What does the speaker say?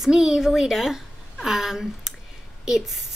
It's me, Valeda. It's